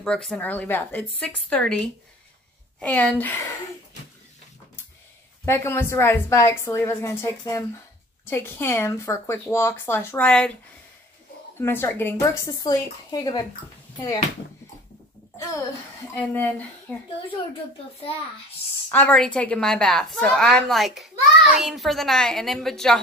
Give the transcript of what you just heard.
Brooks an early bath. It's 6:30, and Beckham wants to ride his bike, so Levi's going to take him for a quick walk slash ride. I'm going to start getting Brooks to sleep. Here you go, babe. Here they are. Ugh. And then here. Those are the baths. I've already taken my bath, so I'm like clean for the night and in pajamas.